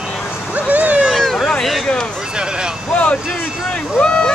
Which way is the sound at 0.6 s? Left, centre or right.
Right.